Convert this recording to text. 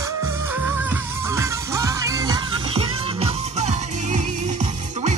A little party never killed nobody. So we.